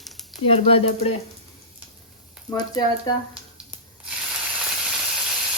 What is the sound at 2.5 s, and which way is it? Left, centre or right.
Speech, centre.